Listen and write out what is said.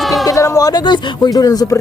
Ke dalam wadah guys. Wih, dan seperti